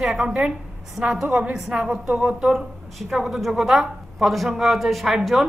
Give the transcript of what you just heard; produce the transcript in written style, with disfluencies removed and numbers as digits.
Accountant, স্নাতক oblique স্নাতকোত্তর শিক্ষাগত যোগ্যতা, পদসংখ্যা হচ্ছে 60 জন।